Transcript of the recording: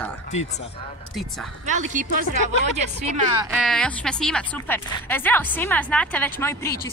Tica. Tica. Veliki pozdrav ovdje svima, jel ćeš me snimat, super. Zdravo svima, znate već moju priču.